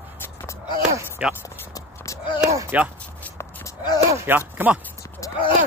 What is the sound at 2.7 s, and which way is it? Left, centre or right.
Speech, right.